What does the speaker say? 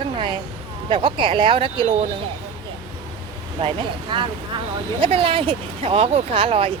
ข้างในแบบเขาแกะแล้วนะกิโลนึง ไหวไหม ค่าลูกค้ารอเยอะ ไม่เป็นไร อ๋อลูกค้ารออีก